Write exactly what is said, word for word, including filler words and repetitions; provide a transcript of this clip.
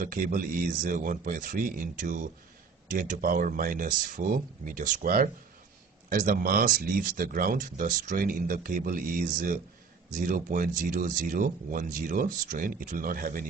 The cable is one point three into ten to power minus four meter square. As the mass leaves the ground, the strain in the cable is zero point zero zero one zero strain. It will not have any.